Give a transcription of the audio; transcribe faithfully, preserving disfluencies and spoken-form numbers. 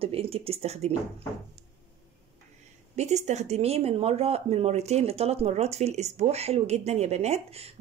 انت بتستخدميه. بتستخدميه من مرة من مرتين لثلاث مرات في الأسبوع. حلو جدا يا بنات.